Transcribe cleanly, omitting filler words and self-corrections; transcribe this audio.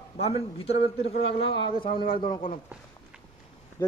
बामन भीतर भीतर अगला आगे सामने वाले दोनों कॉलम।